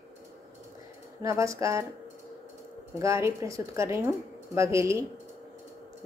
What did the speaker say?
नमस्कार, गारी प्रस्तुत कर रही हूँ बघेली।